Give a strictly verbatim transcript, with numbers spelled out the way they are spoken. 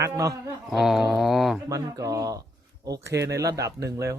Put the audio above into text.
นักเนาะ อ๋อ มันก็โอเคในระดับหนึ่งเลย